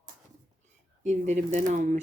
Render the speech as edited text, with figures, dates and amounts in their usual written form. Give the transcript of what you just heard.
İndirimden almış.